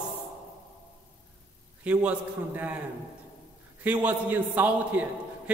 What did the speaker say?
He was condemned. He was insulted.